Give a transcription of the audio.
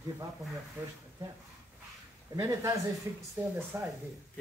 Give up on your first attempt. And many times they stay on the side here.